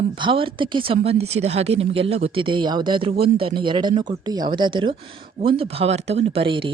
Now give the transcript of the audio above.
ಭಾವಾರ್ಥಕ್ಕೆ ಸಂಬಂಧಿಸಿದ ಹಾಗೆ ನಿಮಗೆಲ್ಲ ಗೊತ್ತಿದೆ, ಯಾವುದಾದ್ರೂ ಒಂದನ್ನು ಎರಡನ್ನು ಕೊಟ್ಟು ಯಾವುದಾದರೂ ಒಂದು ಭಾವಾರ್ಥವನ್ನು ಬರೆಯಿರಿ.